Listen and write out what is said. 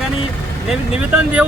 ठिकाणी निवेदन देऊ.